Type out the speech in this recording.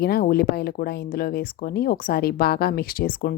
ఉల్లిపాయలు కూడా ఇందులో వేసుకొని ఒకసారి బాగా మిక్స్ చేసుకుంటే.